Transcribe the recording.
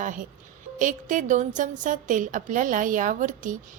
आहे. 1 ते 2 चमचा तेल आपल्याला यावरती.